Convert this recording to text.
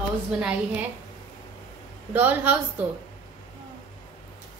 House बनाई है, doll house तो।